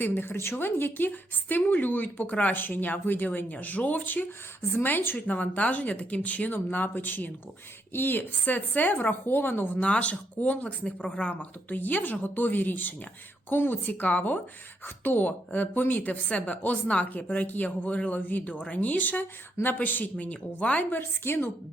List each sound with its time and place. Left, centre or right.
0.6 s a woman's voice: left
9.7 s speech: left
21.0 s a woman's voice: left